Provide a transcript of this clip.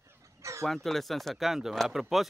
cuánto le están sacando. A propósito.